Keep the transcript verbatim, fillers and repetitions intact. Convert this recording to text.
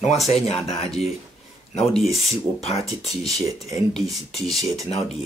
Na wasɛ nya adagye na wode esi wo party T-shirt, N D C T-shirt, na wode.